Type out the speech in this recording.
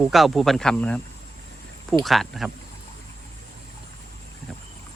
ภูเก้าภูพันคำนะครับ ผู้ขาดนะครับ